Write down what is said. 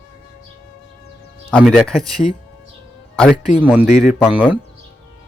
আমি দেখাচ্ছি আরেকটি মন্দিরের প্রাঙ্গণ।